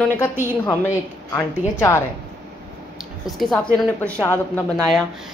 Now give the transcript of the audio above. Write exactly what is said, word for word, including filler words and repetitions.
उन्होंने कहा तीन हम, एक आंटी है, चार है। उसके हिसाब से इन्होंने प्रसाद अपना बनाया।